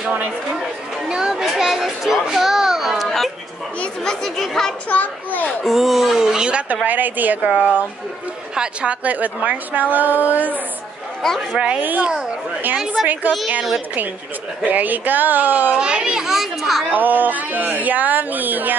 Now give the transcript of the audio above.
You don't want ice cream? No, because it's too cold. You're supposed to drink hot chocolate. Ooh, you got the right idea, girl. Hot chocolate with marshmallows, right? And sprinkles and whipped cream. There you go. Cherry on top. Oh, yummy, yummy.